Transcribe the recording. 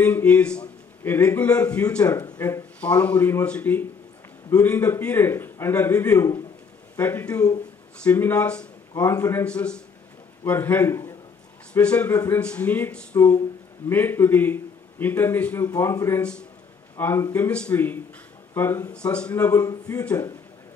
Is a regular feature at Palamuru University. During the period under review, 32 seminars, conferences were held. Special reference needs to made to the International Conference on Chemistry for Sustainable Future.